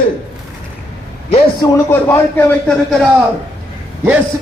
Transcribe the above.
இயேசு உனக்கு ஒரு வாழ்க்கை வைத்திருக்கிறார். இயேசு.